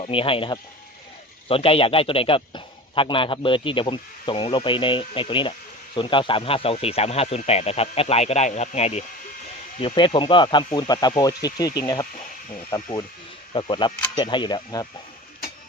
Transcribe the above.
มีให้นะครับ สนใจอยากได้ตัวไหนก็ ทักมาครับเบอร์ที่เดี๋ยวผมส่งลงไปในตัวนี้แหละ 0935243508 นะครับ add ไลน์ก็ได้นะครับง่ายดี เดี๋ยวเฟซผมก็คำปูนปัตตาโพชื่อจริงนะครับคำปูนก็กดรับเพื่อนให้อยู่แล้วนะครับ